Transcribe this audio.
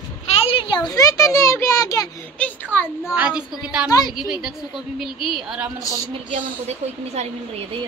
Hello, फिर तो नहीं गया इसका नाम। आज इसको किताब मिल गई भाई, दक्षु को भी मिल गई और अमन को भी मिल गई। अमन को देखो इतनी सारी मिल रही है।